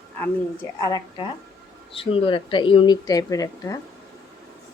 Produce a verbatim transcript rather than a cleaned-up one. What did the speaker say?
আমি যে আর একটা সুন্দর একটা ইউনিক টাইপের একটা।